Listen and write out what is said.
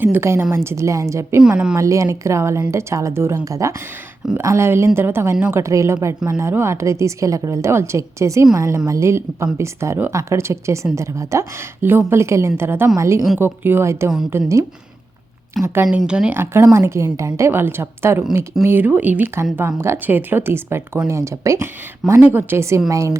ఎందుకైనా మంచిదిలే అని చెప్పి మనం మళ్ళీ వెనక్కి రావాలంటే చాలా దూరం కదా. అలా వెళ్ళిన తర్వాత అవన్నీ ఒక ట్రేలో పెట్టమన్నారు. ఆ ట్రే తీసుకెళ్ళి అక్కడ వెళ్తే వాళ్ళు చెక్ చేసి మనల్ని మళ్ళీ పంపిస్తారు. అక్కడ చెక్ చేసిన తర్వాత లోపలికి వెళ్ళిన తర్వాత మళ్ళీ ఇంకో క్యూ అయితే ఉంటుంది. అక్కడ నించొని అక్కడ మనకి ఏంటంటే వాళ్ళు చెప్తారు, మీరు ఇవి కన్ఫామ్గా చేతిలో తీసి పెట్టుకోండి అని చెప్పి. మనకు వచ్చేసి మెయిన్.